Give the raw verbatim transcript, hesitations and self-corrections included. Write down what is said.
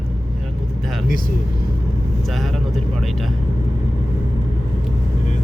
এটা নদীর ধার, নিচু। জাহারা নদীর পাড় এটা।